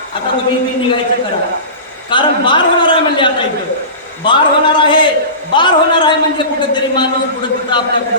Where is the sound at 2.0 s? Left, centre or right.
Centre.